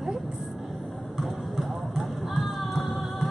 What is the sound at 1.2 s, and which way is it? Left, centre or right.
Music, centre.